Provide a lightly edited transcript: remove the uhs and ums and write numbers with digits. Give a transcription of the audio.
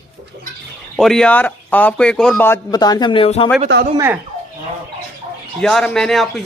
और यार आपको एक और बात बतानी थी हमने, उसामा भाई बता दूं मैं यार, मैंने आपको।